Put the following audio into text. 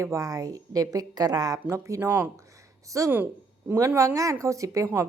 ไหว้ ได้ไปกราบเนาะพี่น้อง ซึ่งเหมือนว่างานเขาสิไปฮอด